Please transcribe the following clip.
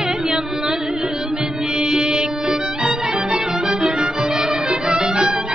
Yanlarım ezik.